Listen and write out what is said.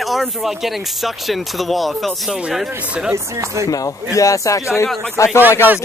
Arms were like getting suctioned to the wall. It felt so weird. Hey, seriously? No. Yes, actually. I felt like I was.